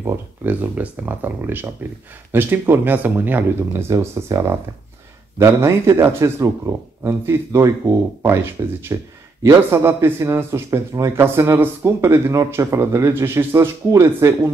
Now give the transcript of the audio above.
Crezul blestemat al hulei și a pielii. Noi știm că urmează mânia lui Dumnezeu să se arate. Dar înainte de acest lucru, în Tit 2 cu 14 zice, El s-a dat pe sine însuși pentru noi ca să ne răscumpere din orice fără de lege și să-și curețe un